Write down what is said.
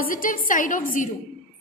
Positive side of 0.